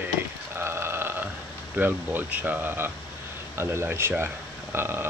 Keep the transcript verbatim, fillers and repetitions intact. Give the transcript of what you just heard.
Okay, uh, twelve volts, uh, ano lang siya, uh,